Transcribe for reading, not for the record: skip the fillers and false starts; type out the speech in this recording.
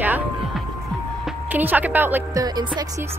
Yeah? Yeah, I can see that. Can you talk about like the insects you've seen?